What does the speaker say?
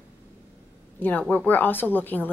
You know, we're also looking a